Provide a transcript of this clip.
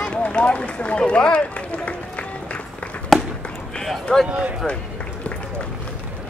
Why we still want What? Strike three.